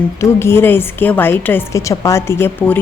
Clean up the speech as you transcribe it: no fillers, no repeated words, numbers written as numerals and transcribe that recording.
ಅಂತೂ ಗೀ ರೈಸ್ಗೆ, ವೈಟ್ ರೈಸ್ಗೆ, ಚಪಾತಿಗೆ, ಪೂರಿ.